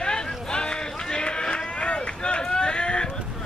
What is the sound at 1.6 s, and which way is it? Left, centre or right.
Run, left.